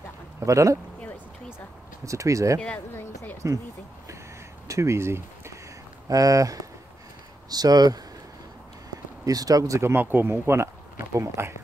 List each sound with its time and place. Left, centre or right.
0.5 s speech: right
2.0 s speech: right
4.6 s a sound: right
6.0 s speech: right
7.4 s speech: right
9.2 s speech: right
9.9 s speech: right